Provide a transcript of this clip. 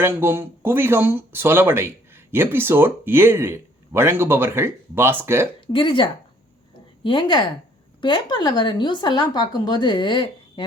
வழங்கும் குவிகம் சொலவடை எபிசோட் 7. வழங்குபவர்கள் பாஸ்கர், கிரிஜா. ஏங்க, பேப்பரில் வர நியூஸ் எல்லாம் பார்க்கும்போது.